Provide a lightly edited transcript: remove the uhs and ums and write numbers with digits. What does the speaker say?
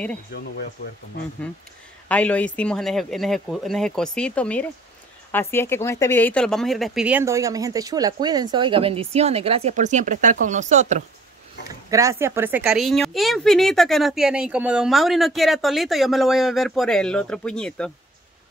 Mire. Yo no voy a poder tomar. Ahí lo hicimos en ese cosito, mire. Así es que con este videito los vamos a ir despidiendo. Oiga, mi gente chula, cuídense, oiga, bendiciones. Gracias por siempre estar con nosotros. Gracias por ese cariño infinito que nos tienen. Y como don Mauri no quiere atolito, yo me lo voy a beber por él, el otro puñito.